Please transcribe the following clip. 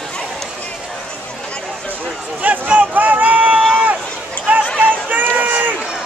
Let's go, Pirates! Let's go, D!